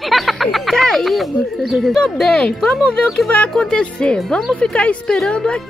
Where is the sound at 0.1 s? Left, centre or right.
Centre.